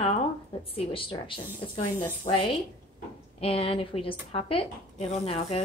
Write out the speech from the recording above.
Now, let's see which direction. It's going this way. And if we just pop it, it'll now go